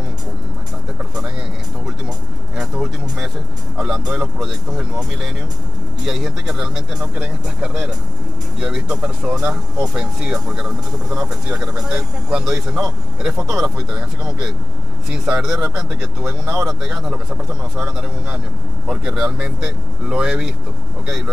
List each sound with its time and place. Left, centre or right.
1.9 s vehicle: centre
3.7 s speech: centre